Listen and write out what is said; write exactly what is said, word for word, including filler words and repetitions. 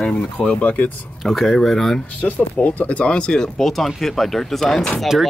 And the coil buckets. Okay, right on. It's just a bolt. It's honestly a bolt-on kit by Dirt Designs. Dirt.